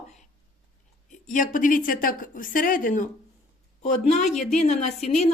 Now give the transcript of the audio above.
Як подивіться так всередину, одна єдина насінина.